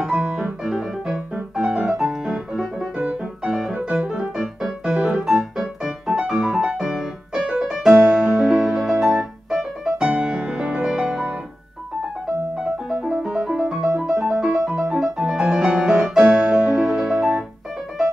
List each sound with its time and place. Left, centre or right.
0.0 s piano: centre
3.5 s music: centre
3.9 s music: centre
6.8 s piano: centre
12.5 s music: right; by 17.4 s centre